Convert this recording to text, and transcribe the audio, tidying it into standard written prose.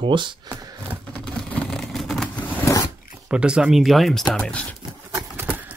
Course. But does that mean the item's damaged?